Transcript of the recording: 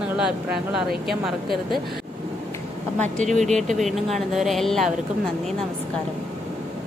നിങ്ങളുടെ അഭിപ്രായങ്ങൾ അറിയിക്കാൻ മറക്കരുത്. അപ്പം മറ്റൊരു വീഡിയോ ആയിട്ട് വീണ്ടും കാണുന്നവരെ എല്ലാവർക്കും നന്ദി, നമസ്കാരം.